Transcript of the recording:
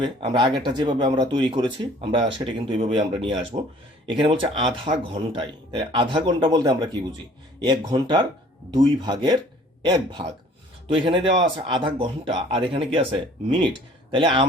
আমরা আগেরটা যেভাবে আমরা তৈরি করেছি, আমরা সেটা কিন্তু এইভাবে আমরা নিয়ে আসবো। এখানে বলছে আধা ঘন্টায়, তাহলে আধা ঘন্টা বলতে আমরা কি বুঝি? এক ঘন্টার দুই ভাগের এক ভাগ। তো এখানে দেওয়া আছে আধা ঘন্টা, আর এখানে কি আছে? মিনিট। তাহলে।